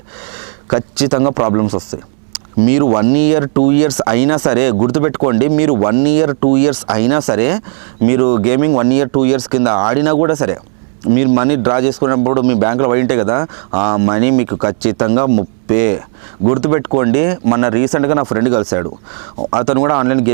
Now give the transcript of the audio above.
ఖచ్చితంగా ప్రాబ్లమ్స్ వస్తాయి. మీరు 1 ఇయర్ 2 ఇయర్స్ అయినా సరే గుర్తుపెట్టుకోండి, మీరు 1 ఇయర్ 2 ఇయర్స్ అయినా సరే, మీరు gaming 1 year 2 years కింద ఆడినా కూడా సరే, మీరు మనీ డ్రా చేసుకున్నప్పుడు మీ బ్యాంకులో పడి ఉంటాయి కదా, ఆ మనీ మీకు ఖచ్చితంగా ముప్పే. గుర్తుపెట్టుకోండి. మొన్న రీసెంట్గా నా ఫ్రెండ్ కలిశాడు, అతను కూడా ఆన్లైన్ గేమింగ్.